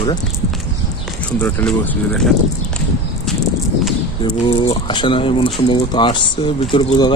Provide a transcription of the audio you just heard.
সুন্দর একটা লেবু গাছ দেখেন, লেবু আসে না এমন সম্ভবত আসছে, ভিতরে বোঝা যায়।